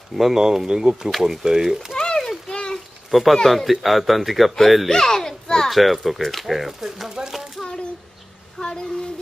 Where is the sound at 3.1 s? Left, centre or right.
Centre.